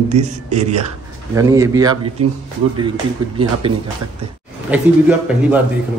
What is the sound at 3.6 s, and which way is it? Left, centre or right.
Speech, centre.